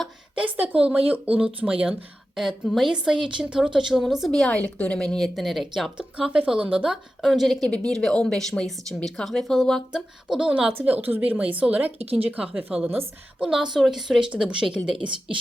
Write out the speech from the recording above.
Destek olmayı unutmayın. Evet, Mayıs ayı için tarot açılımınızı bir aylık döneme niyetlenerek yaptım. Kahve falında da öncelikle bir 1 ve 15 Mayıs için bir kahve falı baktım. Bu da 16 ve 31 Mayıs olarak ikinci kahve falınız. Bundan sonraki süreçte de bu şekilde.